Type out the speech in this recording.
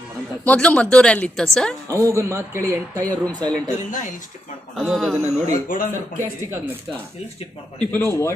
ಅಂತ. ಮೊದಲು ಮದ್ದೂರಲ್ಲಿತ್ತ ಸರ್? ಅಮೋಘನ್ ಮಾತು ಕೇಳಿ entire room silent ಆಯ್ತು. ಇಲ್ಲಿ ಸ್ಟಿಪ್ ಮಾಡ್ಕೊಂಡು ಅಮೋಘ ಅದನ್ನ ನೋಡಿ ಸರ್ಕ್ಯಾಸ್ಟಿಕ್ ಆಗಿ ನಗ್ತಾ, ಇಲ್ಲಿ ಸ್ಟಿಪ್ ಮಾಡ್ಕೊಂಡು. You know what?